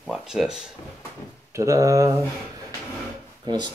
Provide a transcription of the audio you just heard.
Watch this. Ta-da! I'm gonna